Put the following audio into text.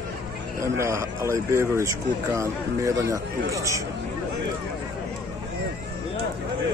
Emrah Alajbegović, Kukan, Medanja, Kukić.